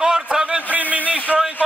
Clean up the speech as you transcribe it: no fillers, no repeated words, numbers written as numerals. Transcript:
Gorț avem prim-ministru.